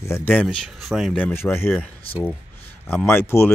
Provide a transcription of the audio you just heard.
We got damage, frame damage right here. So I might pull